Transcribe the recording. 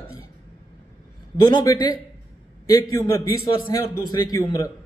है। दोनों बेटे, एक की उम्र 20 वर्ष है और दूसरे की उम्र